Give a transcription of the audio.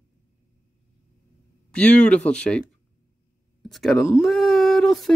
Beautiful shape. It's got a little thin.